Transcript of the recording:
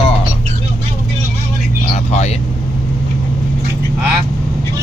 ก็ ถอย ฮะ